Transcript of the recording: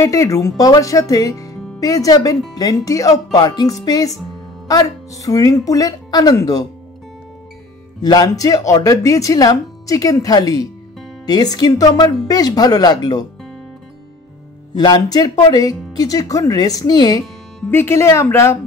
রেটে রুম পাওয়ার সাথে পেয়ে যাবেন plenty of parking space R swimming পুলের আনন্দ। লাঞ্চে অর্ডার দিয়েছিলাম চিকেন থালি, টেস্ট কিন্তু আমার বেশ ভালো লাগলো। লাঞ্চের পরে কিছুক্ষণ রেস্ট নিয়ে বিকেলে আমরা